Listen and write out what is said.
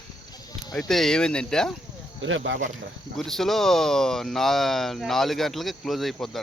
అయితే ఏమైందంటే గుడిసెలో 4 గంటలకి క్లోజ్ అయిపోద్ది.